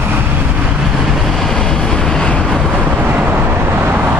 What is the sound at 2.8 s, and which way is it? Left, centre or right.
Vehicle, right.